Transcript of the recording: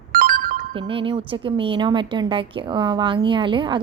പിന്നെ ഇനി ഉച്ചയ്ക്ക് മീനോ മറ്റോ ഉണ്ടാക്കി വാങ്ങിയാൽ അത്.